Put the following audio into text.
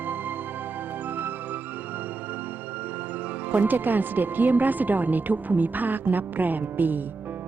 ผลจากการเสด็จเยี่ยมราษฎรในทุกภูมิภาคนับแรมปี